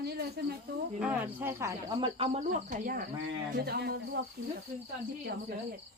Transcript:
นี่เลยใช่ไหมตุ๊ก ใช่ค่ะเดี๋ยวเอามาลวกค่ะย่า แม่ เดี๋ยวจะเอามาลวกกินกับ นึกถึงตอนที่ เจียวมะเขือเทศ